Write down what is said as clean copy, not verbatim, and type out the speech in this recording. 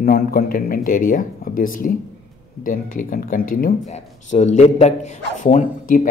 Non-containment area, obviously. Then click on continue. So let the phone keep.